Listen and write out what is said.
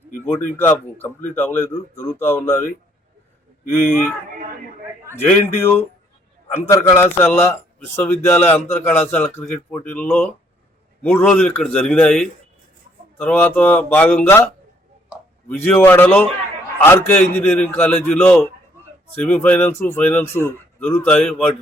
ఈ పోటీ ఇంకా కంప్లీట్ అవ్వలేదు, జరుగుతూ ఉన్నవి. ఈ జేఎన్టీయూ అంతర్ కళాశాల విశ్వవిద్యాలయ అంతర్ కళాశాల క్రికెట్ పోటీల్లో 3 రోజులు ఇక్కడ జరిగినాయి. తర్వాత భాగంగా విజయవాడలో ఆర్కే ఇంజనీరింగ్ కాలేజీలో సెమీఫైనల్స్, ఫైనల్స్ జరుగుతాయి. వాటి.